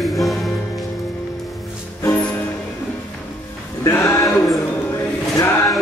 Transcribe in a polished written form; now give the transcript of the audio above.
And I will wait, I